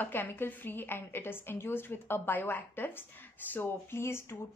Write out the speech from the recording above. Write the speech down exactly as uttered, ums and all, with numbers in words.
A chemical free and it is induced with a bioactives. So please do.